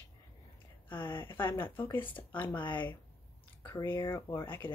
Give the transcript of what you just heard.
If I'm not focused on my career or academics,